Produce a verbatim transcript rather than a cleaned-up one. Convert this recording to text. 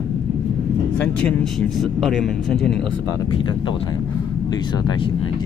三千型是二联门三千零二十八的皮蛋豆产绿色带行人。